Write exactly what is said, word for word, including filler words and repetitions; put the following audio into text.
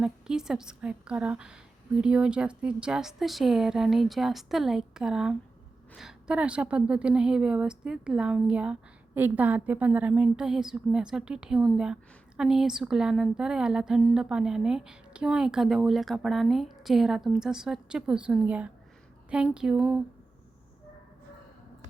नक्की सबस्क्राईब करा. व्हिडिओ जास्तीत जास्त शेअर आणि जास्त लाईक करा. तर अशा पद्धतीनं हे व्यवस्थित लावून घ्या. एक दहा ते पंधरा मिनटं हे सुकण्यासाठी ठेवून द्या आणि हे सुकल्यानंतर याला थंड पाण्याने किंवा एखाद्या ओल्या कपडाने चेहरा तुमचा स्वच्छ पुसून घ्या. Thank you.